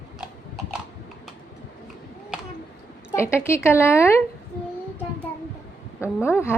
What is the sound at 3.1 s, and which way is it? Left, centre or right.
A woman's voice, centre.